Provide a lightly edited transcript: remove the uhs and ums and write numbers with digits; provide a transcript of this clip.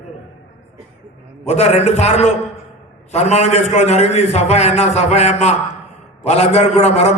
మొత్తం 2 సార్లు సన్మానం చేసుకోవడం జరిగింది. సఫాయి అన్న, సఫాయి అమ్మ వాళ్ళందరూ కూడా మరొక.